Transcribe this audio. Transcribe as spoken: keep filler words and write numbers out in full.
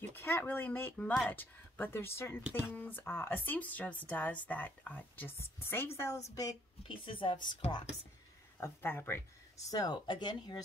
You can't really make much, but there's certain things uh, a seamstress does that uh, just saves those big pieces of scraps of fabric. So again, here's